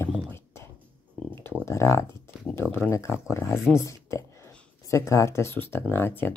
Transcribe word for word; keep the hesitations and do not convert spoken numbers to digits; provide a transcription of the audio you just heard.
Nemojte to da radite. Dobro nekako razmislite. Sve karte su stagnacija.